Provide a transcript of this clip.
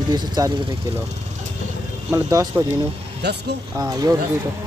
240 रुपियाँ किलो। मलाई 10 को दिनु। 10 को? अँ, एउटा दुईटा।